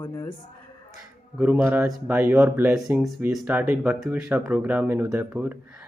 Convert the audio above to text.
Honors. Guru Maharaj, by your blessings, we started Bhakti Vriksha program in Udaipur.